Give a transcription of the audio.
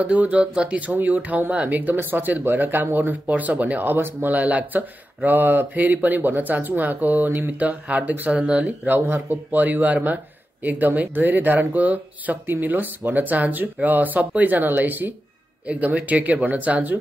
जति छौँ यो ठाउँमा हामी एकदमै सचेत भएर काम गर्नुपर्छ भन्ने अवश्य मलाई लाग्छ। र फेरि पनि भन्न चाहन्छु उहाँको निमित्त हार्दिक श्रद्धाञ्जली र उहाँहरूको परिवारमा एकदमै धैर्य धारणको शक्ति मिलोस् भन्न चाहन्छु र सबैजनालाई एकदमै टेक केयर भन्न चाहन्छु।